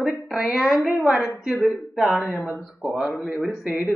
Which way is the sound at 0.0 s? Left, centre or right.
Centre.